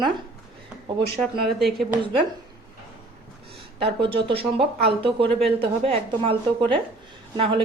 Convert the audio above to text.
না, অবশ্যই আপনারা দেখে বুঝবেন। তারপর যত সম্ভব আলতো করে বেলতে হবে, একদম আলতো করে, না হলে।